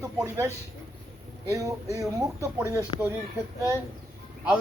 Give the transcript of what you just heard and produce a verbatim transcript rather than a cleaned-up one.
পরিবেশ, এই এই উন্মুক্ত পরিবেশ তৈরির ক্ষেত্রে।